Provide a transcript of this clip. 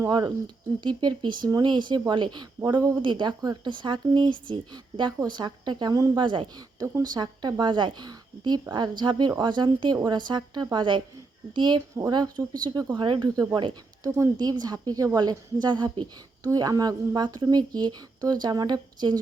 দীপের পিসিমণি এসে বলে, বড় বৌদি দেখো একটা শাঁখ নিয়ে এসেছি, দেখো শাঁখটা কেমন বাজায়। তখন শাঁখটা বাজায়। দীপ আর ঝাঁপির অজান্তে ওরা শাঁখটা বাজায়, দিয়ে ওরা চুপি চুপি ঘরে ঢুকে পড়ে। তখন দীপ ঝাঁপিকে বলে, যা ঝাঁপি, তুই আমার বাথরুমে গিয়ে তোর জামাটা চেঞ্জ।